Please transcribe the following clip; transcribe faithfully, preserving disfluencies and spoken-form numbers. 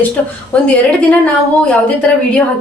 ಎಷ್ಟು ಒಂದು ಎರಡು ದಿನ ನಾವು ಯಾವುದೇ ಥರ ವಿಡಿಯೋ.